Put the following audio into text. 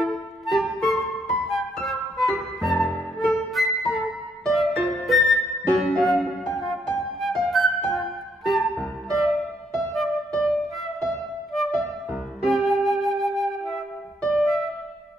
(no speech)